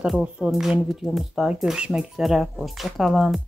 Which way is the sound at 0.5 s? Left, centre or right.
Centre.